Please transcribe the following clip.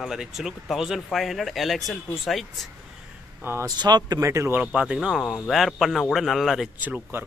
நல்லா rich look. 1500, L XL two size. Soft material வரும். பார்த்தீங்கன்னா வேர் பண்ணால் கூட நல்லா ரிச் லுக்காக இருக்கும்.